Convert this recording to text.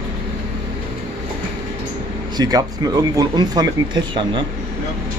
Hier gab es mal irgendwo einen Unfall mit einem Tesla, ne? Ja.